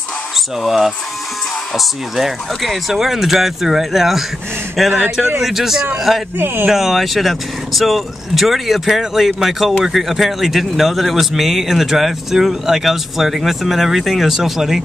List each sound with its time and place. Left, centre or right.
0.6 s speech: centre
6.3 s speech: right
6.7 s speech: centre